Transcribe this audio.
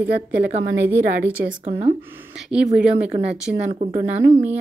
తిలకం అనేది రెడీ చేసుకున్నాం. ఈ వీడియో మీకు నచ్చింది అనుకుంటున్నాను. మీ